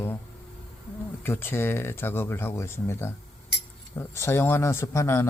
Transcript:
교체 작업을 하고 있습니다. 사용하는 스파너는